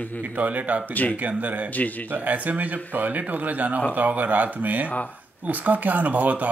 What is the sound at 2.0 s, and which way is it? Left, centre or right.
Speech, right.